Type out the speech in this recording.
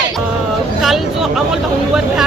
काल जो अमोल भाऊंवर.